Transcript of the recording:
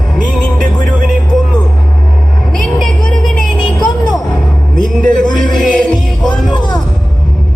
നീ നിന്റെ ഗുരുവിനെ കൊന്നു. നിന്റെ ഗുരുവിനെ നീ കൊന്നു. നിന്റെ ഗുരുവിനെ നീ കൊന്നു.